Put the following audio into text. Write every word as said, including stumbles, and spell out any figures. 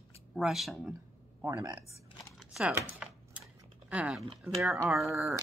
Russian ornaments. So um, there are